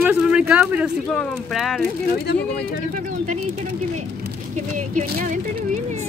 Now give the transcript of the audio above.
Al supermercado, pero sí fuimos a comprar. Yo fui a preguntar y dijeron que venía adentro y no viene.